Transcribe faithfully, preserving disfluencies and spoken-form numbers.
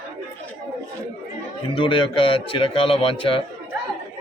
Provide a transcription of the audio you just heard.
హిందువుల యొక్క చిరకాల వాంఛ.